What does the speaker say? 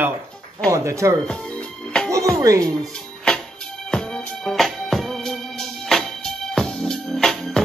Out on the turf. Wolverines.